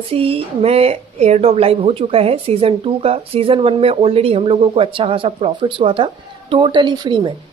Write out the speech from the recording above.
में air drop live हो चुका है सीज़न 2 का। सीज़न 1 में ऑलरेडी हम लोगों को अच्छा खासा प्रॉफिट्स हुआ था टोटली फ्री में।